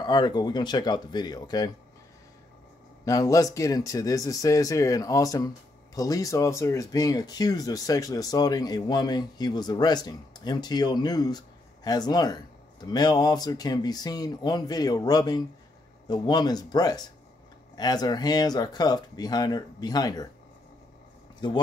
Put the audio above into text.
Article, we're going to check out the video, okay? Now let's get into this. It says here, an Austin police officer is being accused of sexually assaulting a woman he was arresting. MTO News has learned. The male officer can be seen on video rubbing the woman's breast as her hands are cuffed behind her. The